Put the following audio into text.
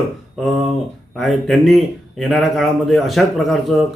आहे, त्यांनी येणाऱ्या काळामध्ये अशाच प्रकारचं.